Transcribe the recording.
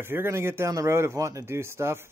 If you're going to get down the road of wanting to do stuff,